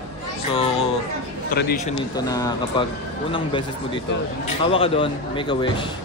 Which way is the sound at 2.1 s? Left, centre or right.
Centre.